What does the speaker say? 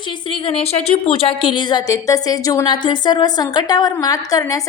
श्री गणेशाची पूजा केली जाते. तसेच जीवनातील सर्व संकटावर मात करण्यासाठी.